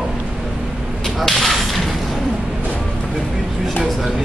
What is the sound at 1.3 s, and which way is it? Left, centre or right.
Mechanisms, centre.